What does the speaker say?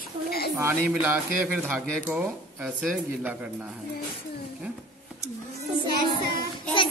पानी मिला के फिर धागे को ऐसे गीला करना है, ठीक है।